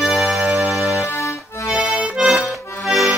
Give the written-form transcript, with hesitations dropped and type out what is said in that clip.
(no speech)